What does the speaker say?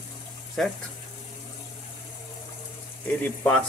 Certo? Ele passa.